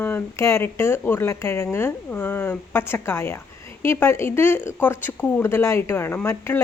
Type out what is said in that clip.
Carrot, ഉരുളക്കിഴങ്ങ്, പച്ചക്കായ, ഇത് കുറച്ച് കൂടുതലായിട്ട് വേണം. മറ്റുള്ള.